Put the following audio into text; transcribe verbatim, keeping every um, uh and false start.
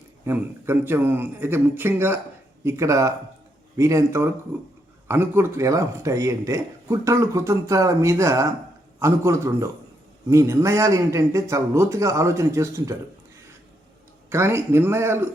ఉమ్, కొంచెం అయితే ముఖ్యంగా ఇక్కడ వీలైనంత వరకు అనుకూలతలు ఎలా ఉంటాయి అంటే కుట్రలు కుతంత్రాల మీద అనుకూలతలు ఉండవు. మీ నిర్ణయాలు ఏంటంటే చాలా లోతుగా ఆలోచన చేస్తుంటారు. కానీ నిర్ణయాలు.